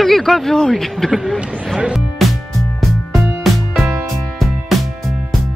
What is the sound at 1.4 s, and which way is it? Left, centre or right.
Music, right.